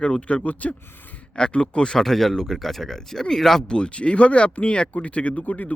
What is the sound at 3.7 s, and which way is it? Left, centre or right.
Speech, left.